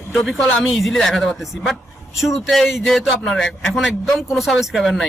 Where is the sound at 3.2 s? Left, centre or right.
Centre.